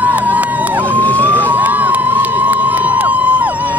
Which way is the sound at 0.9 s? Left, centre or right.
Left.